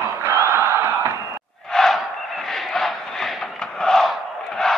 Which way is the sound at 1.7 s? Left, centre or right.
Centre.